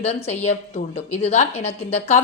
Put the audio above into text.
செய்ய தூண்டும். இதுதான் எனக்கு இந்த கதை.